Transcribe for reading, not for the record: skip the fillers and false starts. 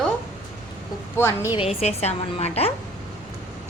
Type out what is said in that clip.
ఉప్పు అన్నీ వేసేసామన్నమాట.